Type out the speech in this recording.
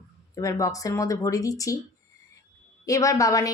এবার বক্সের মধ্যে ভরে দিচ্ছি। এবার বাবানের।